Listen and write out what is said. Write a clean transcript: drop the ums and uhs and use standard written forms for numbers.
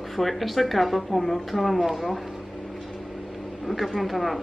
Foi esta capa para o meu telemóvel. Não quero perguntar nada.